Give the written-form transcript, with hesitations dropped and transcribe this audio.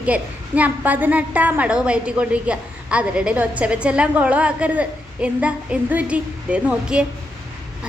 ഞാൻ 18-ാം അടവ് പയറ്റിക്കൊണ്ടിരിക്കുക. അതിനിടയിൽ ഒച്ച വെച്ചെല്ലാം കുളമാക്കരുത്. എന്താ, എന്തു പറ്റി? ദേ നോക്കിയേ.